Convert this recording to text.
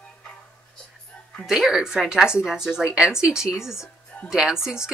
They are fantastic dancers. Like, NCT's dancing skills.